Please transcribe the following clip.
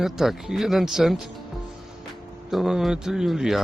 Tak, 1 cent. To mamy tu Julia.